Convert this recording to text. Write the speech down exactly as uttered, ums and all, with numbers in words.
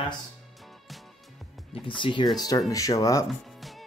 You can see here it's starting to show up.